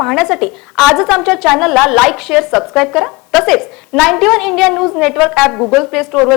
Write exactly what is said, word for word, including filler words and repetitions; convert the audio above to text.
पाहण्यासाठी आजच आमच्या चॅनलला like, share, subscribe करा. तसेच ninety one India News Network app Google Play स्टोअरवर.